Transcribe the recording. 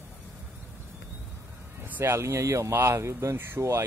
Essa é a linha Yamaha, viu? Dando show aí.